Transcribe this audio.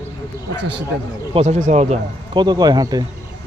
85 চাওয়া যায়। কত কয় হাটে?